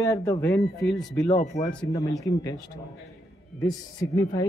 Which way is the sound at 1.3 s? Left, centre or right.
Left.